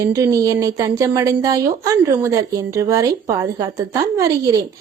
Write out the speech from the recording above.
என்று நீ என்னை தஞ்சமடைந்தாயோ அன்று முதல் இன்று வரை பாதுகாத்துத்தான் வருகிறேன்.